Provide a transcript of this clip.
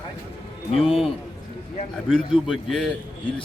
ನೀವು ಅಭಿವೃದ್ಧಿ ಬಗ್ಗೆ ಇಲ್ಲಿ.